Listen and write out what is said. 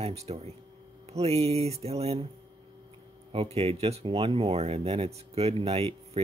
Story. Please, Dylan. Okay, just one more, and then it's good night.